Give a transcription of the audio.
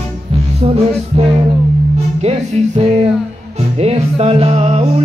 Solo espero que si sea esta la última.